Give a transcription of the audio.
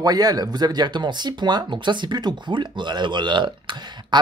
Royale, vous avez directement 6 points, donc ça c'est plutôt cool. Voilà, voilà.